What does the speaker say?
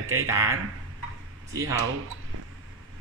雞蛋之後。